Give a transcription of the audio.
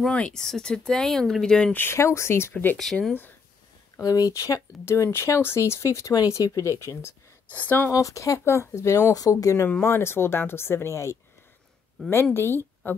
Right, so today I'm going to be doing Chelsea's predictions. I'm going to be doing Chelsea's FIFA 22 predictions. To start off, Kepa has been awful, giving him -4 down to 78. Mendy, I've